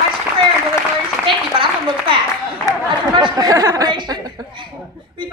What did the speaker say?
Much prayer and deliberation. Thank you, but I'm going to move fast. After much prayer and deliberation, we